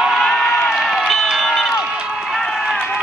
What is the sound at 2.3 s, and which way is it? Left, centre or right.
Run, centre.